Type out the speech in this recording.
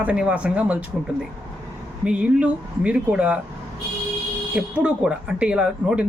నివాసంగా మలుచుకుంటుంది. మీ ఇల్లు మీరు కూడా ఎప్పుడూ కూడా అంటే ఇలా నోటి.